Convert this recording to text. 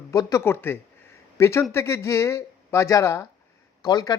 উদ্বুদ্ধ করতে পেছন থেকে যে বা যারা কলকাঠি।